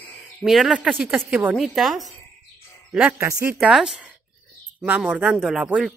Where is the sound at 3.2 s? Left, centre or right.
Right.